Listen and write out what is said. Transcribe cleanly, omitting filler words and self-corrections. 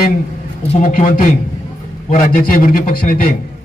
उपमुख्यमंत्री व राज्याचे विरोधी पक्षनेते.